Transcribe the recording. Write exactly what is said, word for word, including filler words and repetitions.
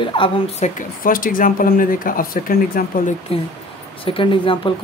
फिर अब हम फर्स्ट एग्जांपल हमने देखा, अब सेकंड एग्जांपल देखते हैं। सेकंड एग्जांपल को।